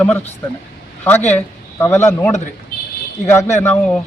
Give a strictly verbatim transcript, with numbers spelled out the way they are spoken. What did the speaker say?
ಸಮರ್ಪಿಸ್ತೇನೆ. ಹಾಗೆ ತಾವೆಲ್ಲ ನೋಡಿದ್ರಿ, ಈಗಾಗಲೇ ನಾವು.